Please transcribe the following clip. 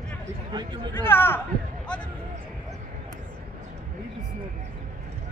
Peki direktörlük. Hayırlısı.